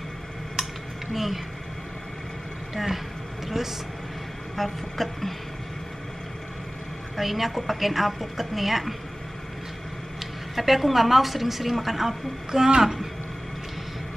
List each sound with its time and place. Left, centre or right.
1.1 s speech: centre
2.7 s speech: centre
4.6 s a woman's voice: centre
7.2 s a woman's voice: centre
10.5 s a woman's voice: centre
12.4 s speech: right